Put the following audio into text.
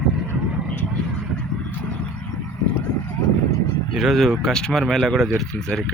ఈరోజు కస్టమర్ మేళా కూడా జరుగుతుంది సార్ ఇక్కడ.